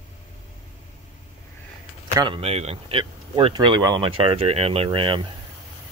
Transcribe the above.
It's kind of amazing. It worked really well on my Charger and my Ram.